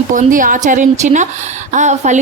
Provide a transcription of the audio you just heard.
పొంది ఆచరించిన.